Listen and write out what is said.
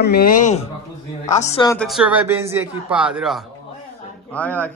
Amém. A santa que o senhor vai benzer aqui, padre, ó. Olha lá.